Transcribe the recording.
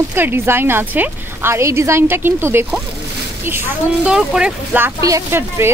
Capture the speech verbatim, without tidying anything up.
চমৎকার ডিজাইন আছে। আর এই ডিজাইনটা কিন্তু দেখুন কি সুন্দর করে ফ্লাফি একটা ড্রেস।